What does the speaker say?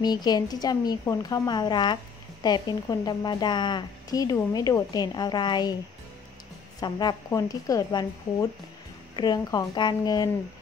มีเกณฑ์ที่จะมีคนเข้ามารัก แต่เป็นคนธรรมดาที่ดูไม่โดดเด่นอะไร สำหรับคนที่เกิดวันพุธ เรื่องของการเงิน